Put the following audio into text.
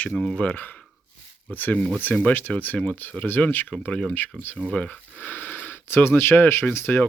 Чином вверх. Оцим, бачите, оцим от розйомчиком, пройомчиком цим вверх. Це означає, що він стояв.